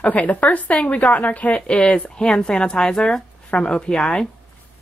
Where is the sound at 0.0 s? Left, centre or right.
Left.